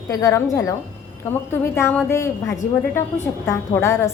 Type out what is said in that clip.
ते गरम झालं का मग तुम्ही त्यामध्ये भाजीमध्ये टाकू शकता. थोडा रस.